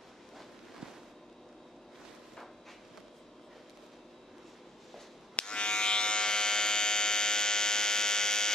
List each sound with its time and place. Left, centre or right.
5.4 s electric shaver: left